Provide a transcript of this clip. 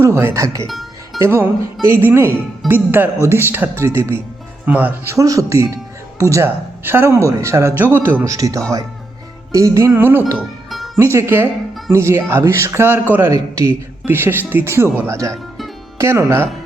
হয়ে থাকে এবং এই দিনেই বিদ্যার অধিষ্ঠাত্রী দেবী মা সরস্বতীর পূজা সাড়ম্বরে সারা জগতে অনুষ্ঠিত হয়। এই দিন মূলত নিজেকে নিজে আবিষ্কার করার একটি বিশেষ তিথিও বলা যায়, কেননা।